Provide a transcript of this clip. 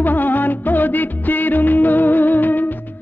കൊതിച്ചിരുന്നു.